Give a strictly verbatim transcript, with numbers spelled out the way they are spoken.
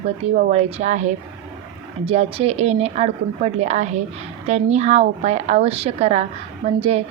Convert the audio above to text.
बत्ती ओवाळायची आहे. ज्याचे येणे अडकून पडले आहे त्यांनी हा उपाय अवश्य करा. म्हणजे.